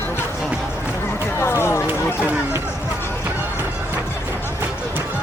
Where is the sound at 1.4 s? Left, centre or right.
Left.